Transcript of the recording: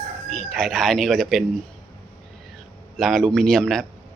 นี่ท้ายๆนี้ก็จะเป็น รางอลูมิเนียมนะครับ